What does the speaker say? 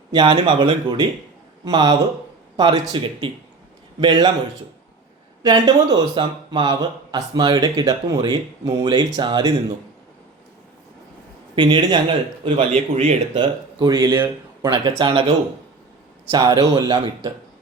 ഞാനും അവളും കൂടി മാവ് പറിച്ചു കെട്ടി വെള്ളമൊഴിച്ചു. 2-3 ദിവസം മാവ് അസ്മായുടെ കിടപ്പ് മുറിയിൽ മൂലയിൽ ചാരി നിന്നു. പിന്നീട് ഞങ്ങൾ ഒരു വലിയ കുഴിയെടുത്ത് കുഴിയിൽ ഉണക്കച്ചാണകവും ചാരവും എല്ലാം ഇട്ട്.